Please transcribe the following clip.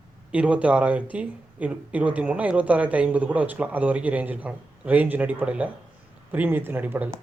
26,023னா 26,050 கூட வச்சுக்கலாம். அது வரைக்கும் ரேஞ்ச் இருக்காங்க, ரேஞ்சின் அடிப்படையில், ப்ரீமியத்தின் அடிப்படையில்.